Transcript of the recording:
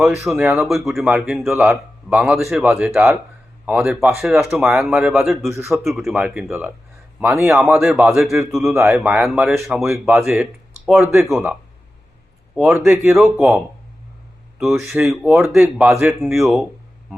699 কোটি মার্কিন ডলার বাংলাদেশের বাজেট, আর আমাদের পাশের রাষ্ট্র মায়ানমারের বাজেট 270 কোটি মার্কিন ডলার। মানে আমাদের বাজেটের তুলনায় মায়ানমারের সাময়িক বাজেট অর্ধেকও না, অর্ধেকেরও কম। তো সেই অর্ধেক বাজেট নিয়েও